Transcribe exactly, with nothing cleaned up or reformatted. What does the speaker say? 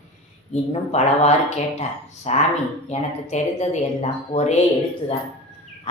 இன்னும் பலவாறு கேட்டார். சாமி, எனக்கு தெரிந்தது எல்லாம் ஒரே எழுத்துதான்.